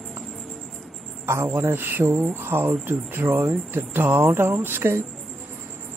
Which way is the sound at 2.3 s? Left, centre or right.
Right.